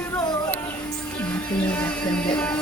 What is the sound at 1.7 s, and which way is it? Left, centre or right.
Music, centre.